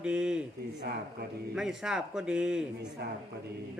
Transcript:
ดี ที่ทราบก็ดี ไม่ทราบก็ดี ไม่ทราบก็ดี